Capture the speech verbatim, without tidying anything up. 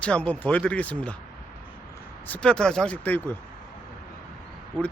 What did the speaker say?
한번 보여드리겠습니다. 스페어 타이어 장식되어 있고요. 우리.